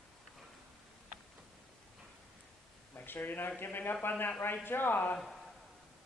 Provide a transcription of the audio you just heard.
Make sure you're not giving up on that right jaw.